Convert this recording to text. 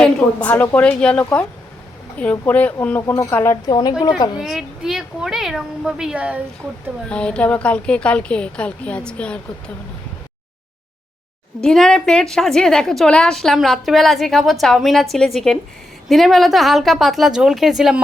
একটু ভালো করে ইয়েলো কর, এর উপরে অন্য কোনো কালার দিয়ে, অনেকগুলো কালার রেড দিয়ে করে এরকম ভাবে করতে পারো। হ্যাঁ, এটা আবার কালকে কালকে কালকে, আজকে আর করতে হবে না। ডিনারে প্লেট সাজিয়ে দেখো চলে আসলাম। রাত্রিবেলা আজকে খাবো চাউমিন আর চিলি চিকেন। দিনের বেলা তো হালকা পাতলা ঝোল খেয়েছিলাম।